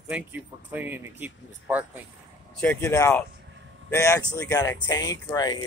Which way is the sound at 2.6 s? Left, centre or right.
Centre.